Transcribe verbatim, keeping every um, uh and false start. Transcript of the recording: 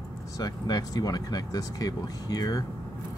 So next you want to connect this cable here.